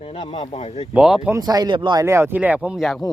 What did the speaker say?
นะนำมาบ่ให้ใส่ บ่ ผมใส่เรียบร้อยแล้ว ทีแรกผมอยากฮู้